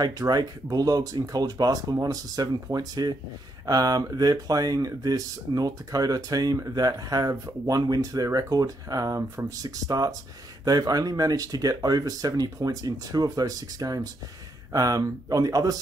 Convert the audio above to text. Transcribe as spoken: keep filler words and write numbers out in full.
Take Drake Bulldogs in college basketball, minus the seven points here. Um, they're playing this North Dakota team that have one win to their record um, from six starts. They've only managed to get over seventy points in two of those six games. Um, on the other